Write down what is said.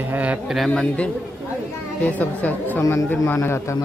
है प्रेम मंदिर, ये सबसे अच्छा मंदिर माना जाता है।